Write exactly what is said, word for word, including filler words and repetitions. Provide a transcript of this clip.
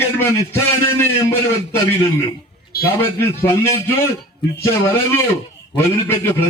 మనం ఇస్తానని ఎంబడి తగినాం మేము. కాబట్టి స్పందించు, ఇచ్చే వరకు వదిలిపెట్టే.